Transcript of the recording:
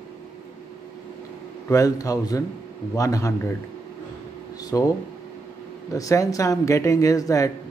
12,100. So the sense I am getting is that